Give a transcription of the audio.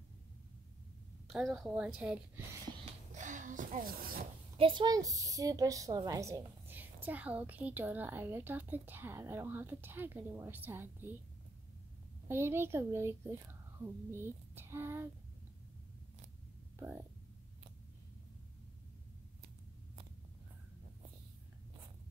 That was a hole in his head. I don't know. This one's super slow rising. It's a Hello Kitty donut. I ripped off the tag. I don't have the tag anymore, sadly. I did make a really good homemade tag, but.